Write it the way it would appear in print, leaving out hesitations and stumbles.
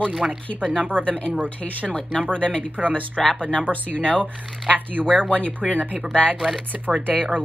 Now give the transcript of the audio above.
You want to keep a number of them in rotation, like number them, maybe put on the strap a number so you know. After you wear one, you put it in a paper bag, let it sit for a day or